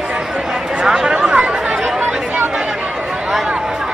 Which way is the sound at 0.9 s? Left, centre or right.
Centre.